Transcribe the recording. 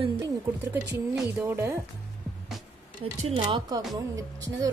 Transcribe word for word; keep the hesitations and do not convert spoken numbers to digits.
வந்து இங்கே கொடுத்துருக்க சின்ன இதோட வச்சு லாக் ஆகணும். இங்கே சின்னதாக.